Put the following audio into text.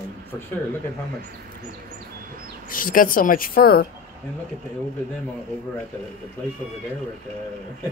For sure. Look at how much. She's got so much fur. And look at the over them over at the place over there at the.